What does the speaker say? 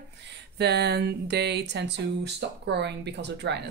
then they tend to stop growing because of dryness.